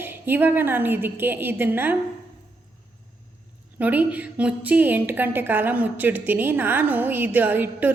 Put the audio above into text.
ಇವಾಗ ನಾನು ಇದನ್ನು ನೋಡಿ ಮುಚ್ಚಿ 8 ಗಂಟೆ ಕಾಲ ಮುಚ್ಚಿಡ್ತೀನಿ. ನಾನು ಇದು ಹಿಟ್ಟು.